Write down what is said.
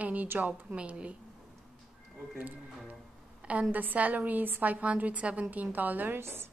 Any job mainly. Okay, no problem. And the salary is $517.